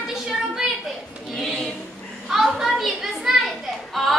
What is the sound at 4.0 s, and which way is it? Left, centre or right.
Yodeling, centre.